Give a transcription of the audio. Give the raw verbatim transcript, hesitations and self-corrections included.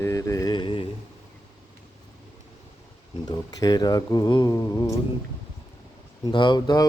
রে। দুঃখের আগুন ধাউ ধাউ।